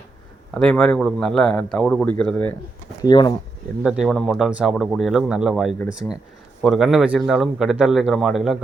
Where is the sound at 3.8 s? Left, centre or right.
Centre.